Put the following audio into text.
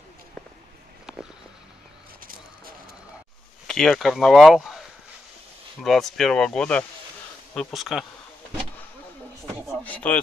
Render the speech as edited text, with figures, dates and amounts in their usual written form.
Kia Carnival 21 года выпуска. Стоит